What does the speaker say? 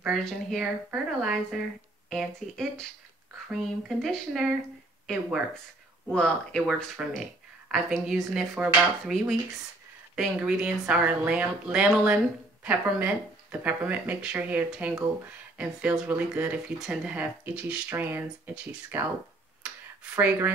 Virgin Hair Fertilizer Anti-Itch Cream Conditioner. It works. Well, it works for me. I've been using it for about 3 weeks. The ingredients are lanolin, peppermint. The peppermint makes your hair tangle and feels really good if you tend to have itchy strands, itchy scalp. Fragrance.